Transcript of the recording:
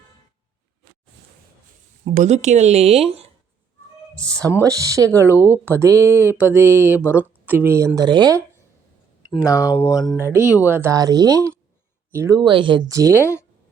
ಬದುಕಿನಲ್ಲಿ ಸಮಸ್ಯೆಗಳು ಪದೇ ಪದೇ ಬರುತ್ತಿವೆ ಎಂದರೆ ನಾವು ನಡೆಯುವ ದಾರಿ, ಇಡುವ ಹೆಜ್ಜೆ.